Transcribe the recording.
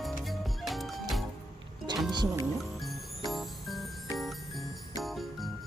잠시만요.